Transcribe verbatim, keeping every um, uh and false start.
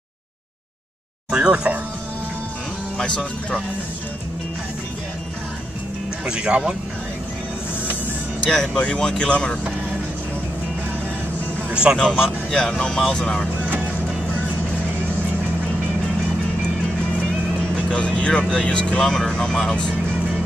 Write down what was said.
For your car? Hmm? My son's truck. Has he got one? Yeah, but he one kilometer. Your son does? no Mi- yeah, no miles an hour. Because in Europe they use kilometer, no miles.